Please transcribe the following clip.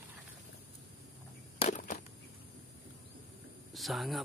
Sangat.